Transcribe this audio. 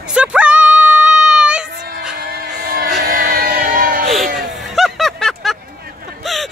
Surprise!